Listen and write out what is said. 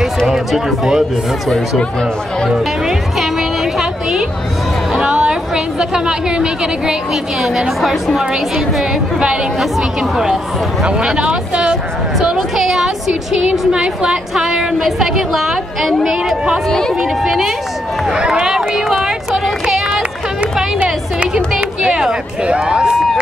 Oh, it's in your blood then. That's why you're so fast. Yeah. Drivers, Cameron and Kathleen, and all our friends that come out here and make it a great weekend, and of course More Racing for providing this weekend for us. And also Total Chaos, who changed my flat tire on my second lap and made it possible for me to finish. Wherever you are, Total Chaos, come and find us so we can thank you. Chaos.